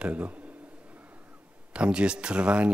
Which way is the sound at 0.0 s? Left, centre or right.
Right.